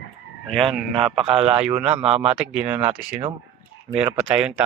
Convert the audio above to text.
Ayan, napakalayo na mga kamatik, di na natin sinom. Meron pa tayong